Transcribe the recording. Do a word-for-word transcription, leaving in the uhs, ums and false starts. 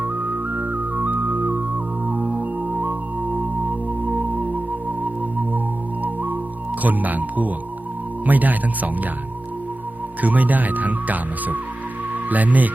คนบางพวก ไม่ได้ทั้งสองอย่าง คือไม่ได้ทั้งกามสุข และเนก